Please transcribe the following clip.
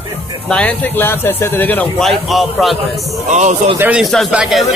Niantic Labs has said that they're going to wipe all progress. Oh, so everything starts back at